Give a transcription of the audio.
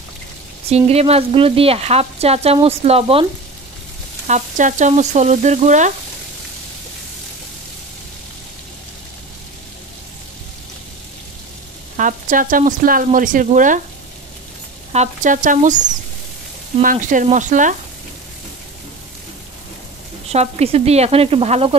চিংড়ি মাছগুলো দিয়ে হাফ চা চামচ লবণ, হাফ চা চামচ হলুদের গুঁড়া, হাফ চা চামচ লাল মরিচের গুঁড়া, হাফ চা চামচ মাংসের মশলা, সব কিছু দিয়ে এখন একটু ভালো করে।